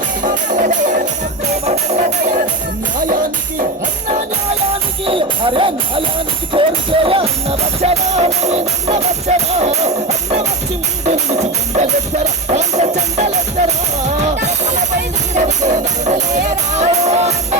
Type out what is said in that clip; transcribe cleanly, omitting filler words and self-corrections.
న్యాయానికి అన్న న్యాయానికి, అరే న్యాయానికి పోరు చేయ అన్న వచ్చరా, అన్న వచ్చరా, అన్న వచ్చి ముందు నిలిచి జెండలెత్తరా, ఆంధ్ర జెండలెత్తరా.